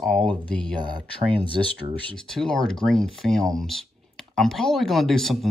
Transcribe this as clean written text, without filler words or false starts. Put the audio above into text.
All of the transistors, these two large green films. I'm probably going to do something